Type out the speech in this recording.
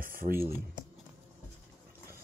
Freely.